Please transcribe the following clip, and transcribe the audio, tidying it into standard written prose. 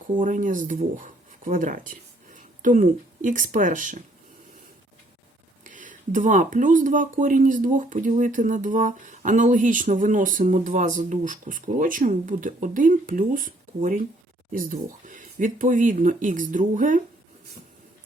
Кореня з 2 в квадраті. Тому х перше 2 плюс 2 корінь із 2 поділити на 2. Аналогічно виносимо 2 за дужку, скорочуємо, буде 1 плюс корінь із 2. Відповідно, х друге.